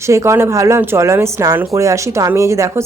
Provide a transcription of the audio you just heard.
সেই কারণে ভাবলাম চলো আমি স্নান করে আসি। তো আমি এই যে দেখো।